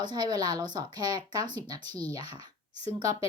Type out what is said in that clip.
เขาใช้เวลาเราสอบแค่ 90 นาทีอะค่ะ ซึ่งก็เป็น